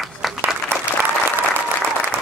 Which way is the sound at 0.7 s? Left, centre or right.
Right.